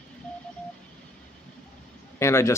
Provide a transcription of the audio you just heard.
And I just